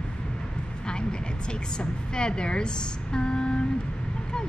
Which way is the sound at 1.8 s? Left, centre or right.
Left.